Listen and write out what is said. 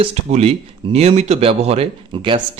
পেস্টগুলি নিয়মিত ব্যবহারে গ্যাস্ট্রিক।